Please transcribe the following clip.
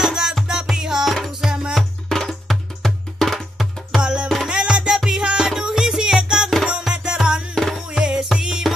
ගත්ත පිහාටු සැම. ගලවන ලද පිහාටු කිසි එකක් නොමැත රන් වූයේ.